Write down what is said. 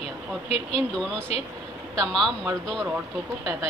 और फिर इन दोनों से तमाम मर्दों और औरतों को पैदा।